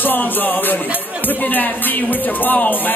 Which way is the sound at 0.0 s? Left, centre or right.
Left.